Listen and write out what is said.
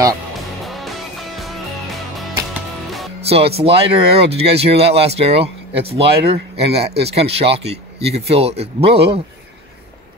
Up. So it's lighter arrow. Did you guys hear that last arrow? It's lighter and it's kind of shocky. You can feel it.